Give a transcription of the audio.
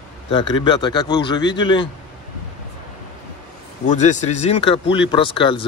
Так, ребята, как вы уже видели, вот здесь резинка, пули проскальзывают.